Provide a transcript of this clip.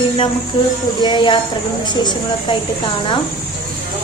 നമുക്ക് പുതിയ യാത്രകളും വിശേഷങ്ങളൊക്കെ ആയിട്ട് കാണാം.